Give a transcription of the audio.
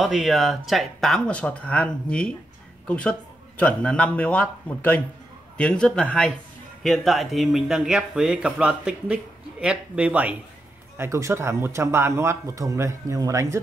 Thì chạy 8 con sọt than nhí, công suất chuẩn là 50W một kênh, tiếng rất là hay. Hiện tại thì mình đang ghép với cặp loa Technics SB7, công suất hẳn 130W một thùng đây, nhưng mà đánh rất.